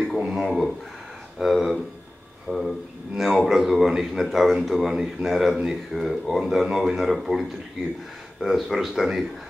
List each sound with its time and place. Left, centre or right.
0.2 s a man's voice: centre
2.5 s speech: right
3.2 s a man's voice: centre